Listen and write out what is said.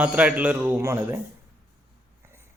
മാത്രമായിട്ടുള്ളൊരു റൂമാണിത്.